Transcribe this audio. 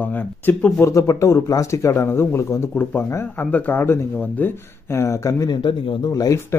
Chip பொருத்தப்பட்ட ஒரு plastic கார்டானது உங்களுக்கு வந்து கொடுப்பாங்க. அந்த கார்டு நீங்கள் வந்து கன்வீனியண்ட்டாக நீங்கள் வந்து லைஃப் டைம்.